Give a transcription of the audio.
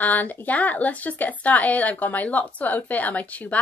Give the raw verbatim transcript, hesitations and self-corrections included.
And yeah, let's just get started. I've got my Lotso outfit and my Chewbacca.